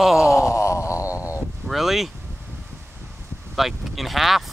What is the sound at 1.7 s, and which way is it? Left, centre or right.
Speech, centre.